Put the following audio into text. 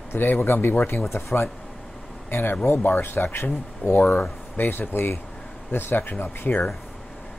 Today we're going to be working with the front anti-roll bar section, or basically this section up here.